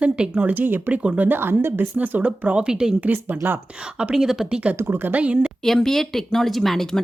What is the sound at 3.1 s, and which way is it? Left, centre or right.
Speech, right.